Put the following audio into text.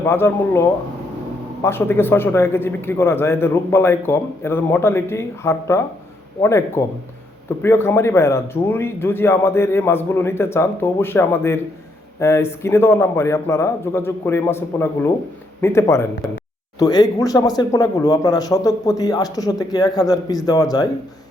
বাজার মূল্য 500 থেকে 600 টাকা কেজি বিক্রি করা যায়। এদের রোগবালাই কম, এদের মর্টালিটি হারটা অনেক কম। তো প্রিয় খামারি ভাইয়েরা, যদি আমাদের এই মাছগুলো নিতে চান তো অবশ্যই আমাদের স্ক্রিনে দেওয়া নাম্বারে আপনারা যোগাযোগ করে এই মাছের পোনাগুলো নিতে পারেন। তো এই গুলশা মাছের পোনাগুলো আপনারা শতক প্রতি 800 থেকে 1000 পিস দেওয়া যায়।